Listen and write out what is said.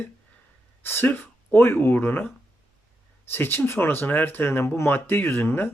Sırf oy uğruna seçim sonrasına ertelenen bu madde yüzünden.